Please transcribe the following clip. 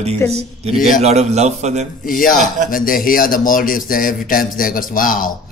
Did you get a lot of love for them? Yeah, when they hear the Maldives, every time they go, wow.